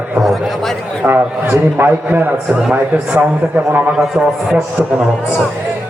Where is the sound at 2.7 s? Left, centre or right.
Right.